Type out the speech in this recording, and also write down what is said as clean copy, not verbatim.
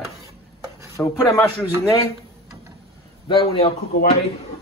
So we'll put our mushrooms in there. They will now cook away.